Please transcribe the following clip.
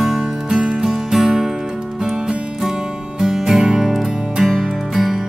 (no speech)